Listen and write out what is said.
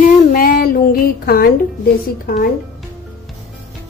मैं लूँगी खांड, देसी खांड।